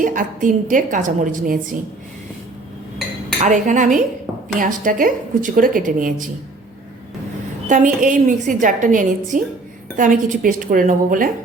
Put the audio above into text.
আর 3টে কাঁচামরিচ নিয়েছি। আর এখানে আমি পেঁয়াজটাকে কুচি করে কেটে নিয়েছি। তো আমি এই মিক্সির জারটা নিয়ে নিচ্ছি। তো আমি কিছু পেস্ট করে নেবো বলে।